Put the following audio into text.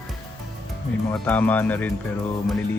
May mga tama na rin pero maliliit.